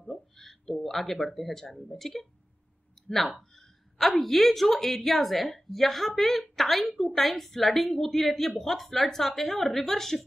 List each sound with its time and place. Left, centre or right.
0.1 s a sound: centre
0.7 s speech: centre
0.9 s a woman's voice: centre